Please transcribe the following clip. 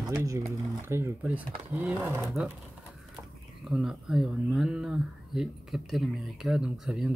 Je vais vous les montrer, je ne vais pas les sortir. Voilà. Donc on a Iron Man et Captain America, donc ça vient.